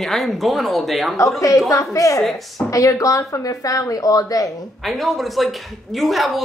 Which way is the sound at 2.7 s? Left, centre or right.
Left.